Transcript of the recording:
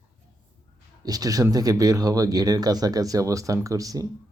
Station থেকে বের হব, গেটের কাছাকাছি অবস্থান করছি।